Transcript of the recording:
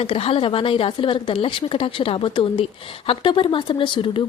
గ్రహాల రవాణా ఈ రాశుల వరకు ధనలక్ష్మి కటాక్ష రాబోతూ ఉంది. అక్టోబర్ మాసంలో సూర్యుడు,